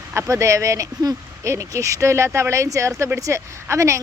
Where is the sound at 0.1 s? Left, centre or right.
Right.